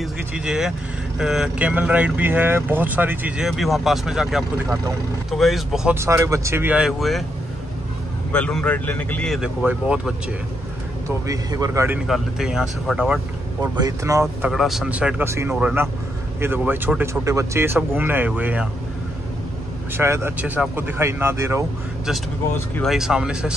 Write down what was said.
की चीज़ें हैं, कैमल राइड भी है, बहुत सारी चीज़ें हैं। अभी वहाँ पास में जाके आपको दिखाता हूँ। तो गाइस बहुत सारे बच्चे भी आए हुए हैं बैलून राइड लेने के लिए। ये देखो भाई बहुत बच्चे हैं। तो अभी एक बार गाड़ी निकाल लेते हैं यहाँ से फटाफट। और भाई इतना तगड़ा सनसेट का सीन हो रहा है ना, ये देखो भाई छोटे छोटे बच्चे ये सब घूमने आए हुए हैं यहाँ। शायद अच्छे से आपको दिखाई ना दे रहा हूँ जस्ट because कि भाई सामने से।